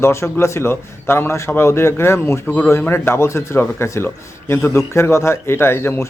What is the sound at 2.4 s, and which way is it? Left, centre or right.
Speech, left.